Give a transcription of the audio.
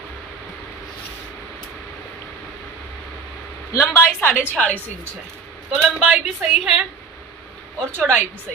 लंबाई 46.5 इंच है, तो लंबाई भी सही है और चौड़ाई भी सही।